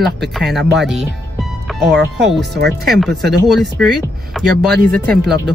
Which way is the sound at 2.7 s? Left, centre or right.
Centre.